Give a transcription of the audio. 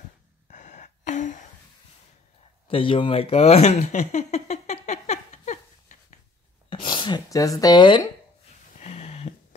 តែយំហើយកូន Justin។